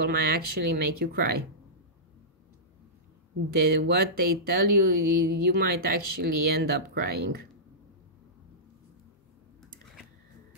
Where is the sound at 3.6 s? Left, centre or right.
Right.